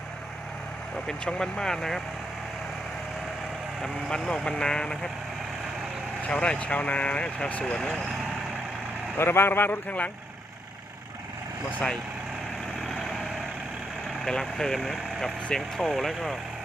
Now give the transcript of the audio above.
ก็เป็นช่องบ้านๆนะครับ ทำบ้านนอกบ้านนานะครับ ชาวไร่ชาวนานะครับชาวสวนนะ ระวังระวังรถข้างหลัง มอไซค์ กำลังเพลินนะกับเสียงโทรแล้วก็